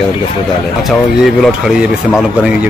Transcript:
का सूरत हाल है। अच्छा, और ये भी लॉट खड़ी है, इससे मालूम करेंगे ये।